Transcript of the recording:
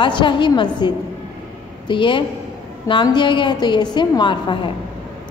बादशाही मस्जिद, तो ये नाम दिया गया है, तो ये इसे मारफा है।